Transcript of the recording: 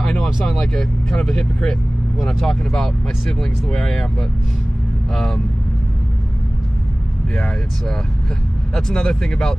I know I'm sounding like a kind of a hypocrite when I'm talking about my siblings the way I am, but yeah, it's that's another thing about